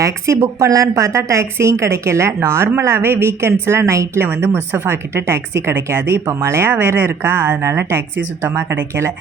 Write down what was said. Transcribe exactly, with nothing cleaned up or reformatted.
Taxi book பண்ணலான்னு பார்த்தா டாக்ஸியும் கிடைக்கல. நார்மலாகவே வீக்கெண்ட்ஸில் நைட்டில் வந்து முஸ்தஃபா கிட்ட டாக்ஸி கிடைக்காது. இப்போ மழையாக வேறு இருக்கா, அதனால டாக்ஸி சுத்தமாக கிடைக்கல.